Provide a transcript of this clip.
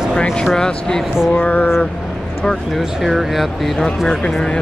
Frank Charosky for Torque News here at the North American